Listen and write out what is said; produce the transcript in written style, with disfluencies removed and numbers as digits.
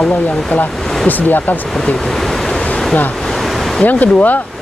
Allah yang telah disediakan seperti itu. Nah, yang kedua,